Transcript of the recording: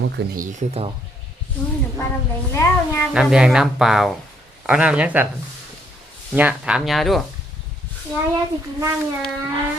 มาขึ้นให้อีกคือเก่า โอ้ยน้ำปลาน้ำแดงแล้วยา น้ำแดงน้ำเปล่า เอาน้ำหยังสั่นยะถามยาด้วย ยายาสิกินน้ำยา